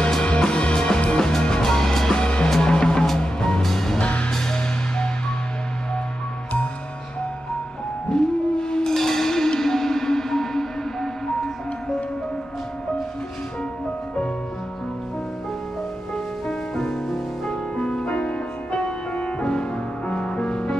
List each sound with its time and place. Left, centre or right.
0.3 s music: left
3.6 s music: centre
4.0 s music: left
4.3 s music: centre
8.1 s howl: centre
8.9 s music: centre
16.4 s music: centre